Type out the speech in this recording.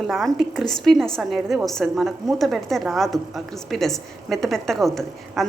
లాంటి క్రిస్పీనెస్ అనేది వస్తుంది. మనకు మూత పెడితే రాదు ఆ క్రిస్పీనెస్, మెత్త మెత్తగా అవుతుంది.